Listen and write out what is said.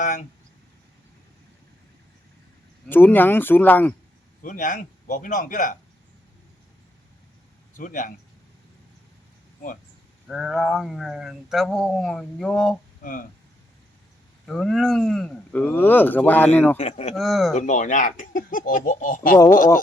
าง ศูนย์หยังศูนย์ลัง ศูนย์หยังบอกพี่น้องที่ล่ะศูนย์หยังโอ้ย ลองตะบูอยู่ เออ 01 เออก็ว่านี่เนาะ เออ คนบอกยาก ออกบ่ออก บ่ว่าออก